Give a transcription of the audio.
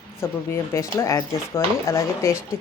సగ్గుబియ్యం పేస్ట్లో యాడ్ చేసుకోవాలి. అలాగే టేస్ట్.